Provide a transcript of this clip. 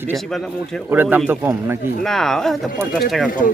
দেশি বাদাম উঠে। ওটার দাম তো কম নাকি? না, হয়তো 50 টাকা কম।